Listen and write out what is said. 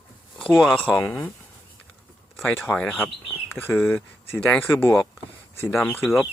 ขั้วของ ไฟถอยนะครับ ก็คือสีแดงคือบวก สีดำคือลบ